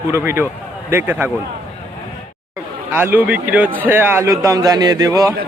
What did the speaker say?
পুরো ভিডিও দেখতে থাকুন। আলু বিক্রি হচ্ছে, আলুর দাম জানিয়ে দেব।